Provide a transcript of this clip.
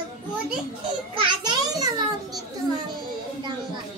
குதிச்சு கடையில வாங்கிட்டு வந்தாங்க.